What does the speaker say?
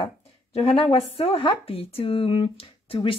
Johanna was so happy to